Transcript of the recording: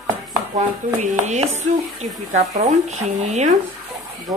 Enquanto isso, que fica prontinha, vou